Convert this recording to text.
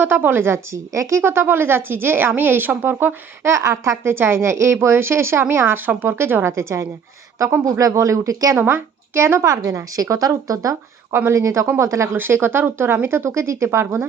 কথা বলে যাচ্ছি, একই কথা বলে যাচ্ছি যে আমি এই সম্পর্ক আর থাকতে চাই না, এই বয়সে এসে আমি আর সম্পর্কে জড়াতে চাই না। তখন বুবলাই বলে উঠে, কেন মা, কেন পারবে না? সে কথার উত্তর দাও। কমলিনী তখন বলতে লাগলো, সে কথার উত্তর আমি তো তোকে দিতে পারবো না।